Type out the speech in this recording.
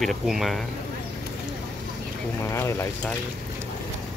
มีแต่ปูม้า ปูม้าหลายๆไซส์